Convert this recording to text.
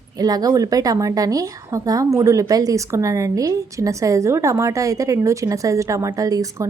ఇలాగ ఉల్లిపాయ టమాటాని ఒక 3 ఉల్లిపాయలు తీసుకున్నానండి, చిన్న సైజు. టమాటా అయితే 2 చిన్న సైజు టమాటాలు తీసుకొని.